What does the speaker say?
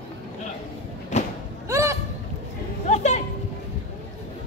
Lurus. Selesai.